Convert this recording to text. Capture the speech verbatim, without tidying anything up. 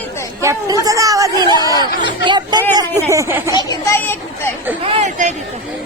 कॅप्टनचा आवाज येईल कॅप्टन.